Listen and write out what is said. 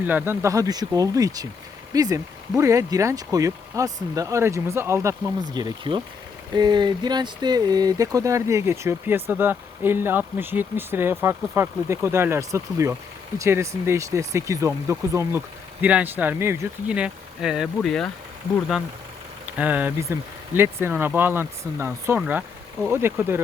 Daha düşük olduğu için bizim buraya direnç koyup aslında aracımızı aldatmamız gerekiyor. Dirençte dekoder diye geçiyor. Piyasada 50, 60, 70 liraya farklı farklı dekoderler satılıyor. İçerisinde işte 8 ohm, 9 ohmluk dirençler mevcut. Yine buraya buradan bizim LED xenona bağlantısından sonra o dekoderi